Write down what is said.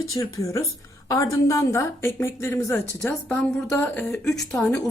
Çırpıyoruz. Ardından da ekmeklerimizi açacağız. Ben burada 3 tane